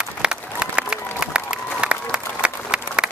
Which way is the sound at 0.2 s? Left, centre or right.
Centre.